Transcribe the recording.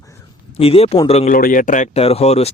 இதே போன்ற உங்களுடைய டிராக்டர், ஹார்வெஸ்டர்.